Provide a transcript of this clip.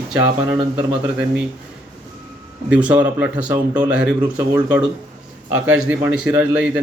चहापानानंतर मात्र त्यांनी दिवसावर आपला ठसा उमटवला हॅरी ब्रुकचा बोल्ड काढून. आकाशदीप आणि सिराजलाही त्यांनी.